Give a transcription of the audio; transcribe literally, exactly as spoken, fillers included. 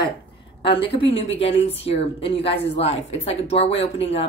Um, there could be new beginnings here in you guys' life. It's like a doorway opening up.